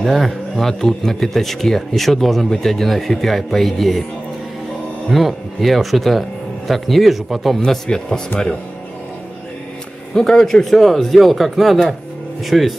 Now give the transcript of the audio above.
Да, а тут на пятачке еще должен быть один FPI, по идее. Ну, я уж это так не вижу, потом на свет посмотрю. Ну, короче, все сделал как надо. Еще и